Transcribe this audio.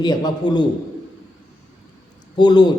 เรียกว่าผู้รู้ ผู้รู้